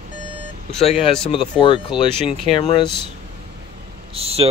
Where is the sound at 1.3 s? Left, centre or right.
Centre.